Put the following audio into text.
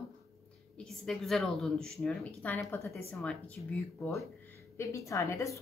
İkisi de güzel olduğunu düşünüyorum. İki tane patatesim var. İki büyük boy. Ve bir tane de